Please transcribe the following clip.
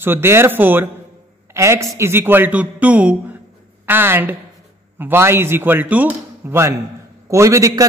So therefore x is equal to 2 and y is equal to 1। कोई भी दिक्कत?